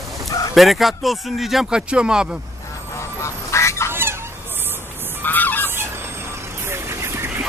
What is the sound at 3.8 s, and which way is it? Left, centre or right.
Fowl, right.